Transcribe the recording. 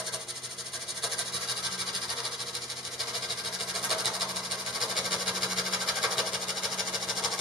(no speech)